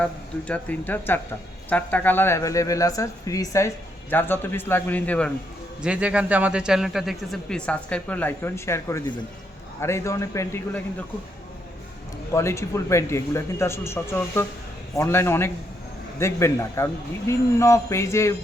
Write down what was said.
দুইটা, তিনটা, চারটা, চারটা কালার অ্যাভেলেবেল আছে, ফ্রি সাইজ। যার যত পিস লাগবে নিতে পারবেন। যে যেখান থেকে আমাদের চ্যানেলটা দেখতেছেন, প্লিজ সাবস্ক্রাইব করে, লাইক করেন, শেয়ার করে দিবেন। আর এই ধরনের প্যান্টিগুলো কিন্তু খুব কোয়ালিটিফুল প্যান্টি। এগুলো কিন্তু আসলে সচরাচর অনলাইনে অনেক দেখবেন না, কারণ বিভিন্ন পেজে।